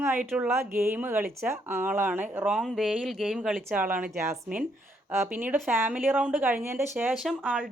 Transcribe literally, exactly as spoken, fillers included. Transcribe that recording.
ആയിട്ടുള്ള ഗെയിം കളിച്ച ആളാണ്, റോങ് വേയിൽ ഗെയിം കളിച്ച ആളാണ് ജാസ്മിൻ. പിന്നീട് ഫാമിലി റൗണ്ട് കഴിഞ്ഞതിന്റെ ശേഷം ആളുടെ.